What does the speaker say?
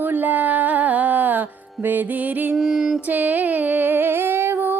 బెదిరించేవు.